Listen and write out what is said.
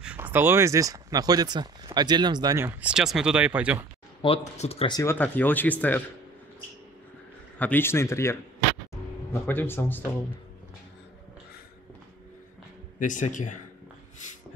Столовая здесь находится отдельным зданием. Сейчас мы туда и пойдем. Вот тут красиво так, елочки стоят. Отличный интерьер. Заходим в саму столовую. Здесь всякие.